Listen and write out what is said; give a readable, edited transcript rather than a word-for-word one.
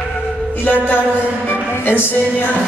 Y la tarde enseña.